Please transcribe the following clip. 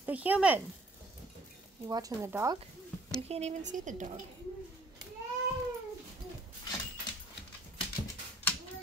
The human! You watching the dog? You can't even see the dog.